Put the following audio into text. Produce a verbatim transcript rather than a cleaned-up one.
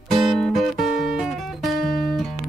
(no speech)